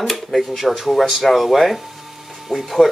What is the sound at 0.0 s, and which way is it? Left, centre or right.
Speech, centre.